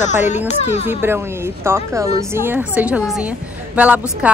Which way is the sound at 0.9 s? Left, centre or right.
Centre.